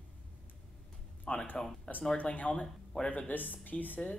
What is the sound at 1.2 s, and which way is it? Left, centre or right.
Music, left.